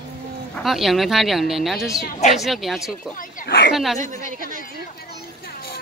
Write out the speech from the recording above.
啊，养了它2年，然后这是要给它出国，看它是。你看那一只。